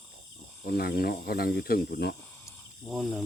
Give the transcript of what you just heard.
เขานั่งเนาะเขานั่งอยู่เทิงพุ่นเนาะ บ่น่ะ